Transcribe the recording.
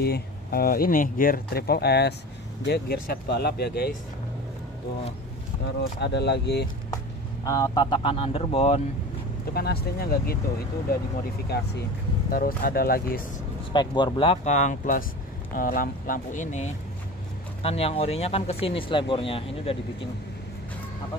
Ini gear triple S, dia gear set balap ya guys. Tuh. Terus ada lagi tatakan underbone, itu kan aslinya nggak gitu, itu udah dimodifikasi. Terus ada lagi spekbor belakang plus lampu ini kan yang orinya kan kesini selebornya, ini udah dibikin apa.